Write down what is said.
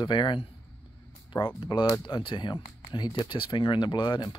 Of Aaron brought the blood unto him, and he dipped his finger in the blood and